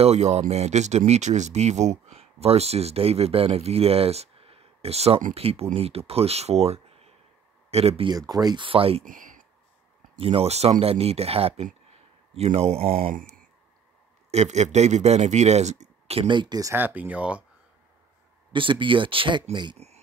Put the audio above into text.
Tell y'all, man, this Demetrius Bivol versus David Benavidez is something people need to push for. It'll be a great fight. You know, it's something that need to happen. You know, if David Benavidez can make this happen, y'all, this would be a checkmate.